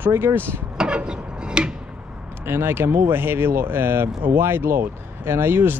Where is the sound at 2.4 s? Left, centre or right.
Right.